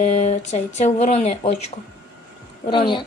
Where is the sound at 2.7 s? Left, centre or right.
Centre.